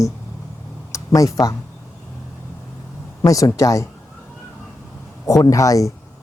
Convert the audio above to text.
ไม่ฟัง ไม่สนใจ คนไทย